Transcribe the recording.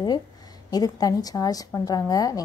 இதுக்கு தனி சார்ஜ் பண்ணுறாங்க.